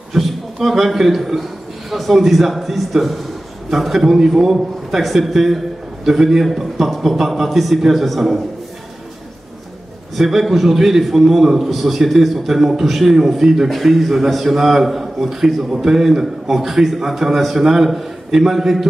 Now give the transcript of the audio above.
Je suis content quand même que les 70 artistes d'un très bon niveau aient accepté de venir pour participer à ce salon. C'est vrai qu'aujourd'hui, les fondements de notre société sont tellement touchés, on vit de crise nationale en crise européenne, en crise internationale, et malgré tout,